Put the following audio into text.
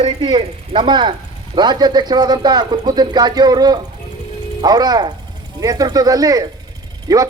ರೀತಿ ನಮ್ಮ ರಾಜ್ಯಾಧ್ಯಕ್ಷರಾದಂಥ ಕುತ್ಬುದ್ದೀನ್ ಕಾಜಿ ಅವರು ಅವರ ನೇತೃತ್ವದಲ್ಲಿ ಇವತ್ತು.